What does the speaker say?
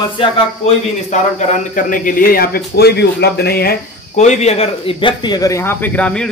समस्या का कोई भी निस्तारण करने के लिए यहाँ पे कोई भी उपलब्ध नहीं है। कोई भी अगर व्यक्ति अगर यहाँ पे ग्रामीण।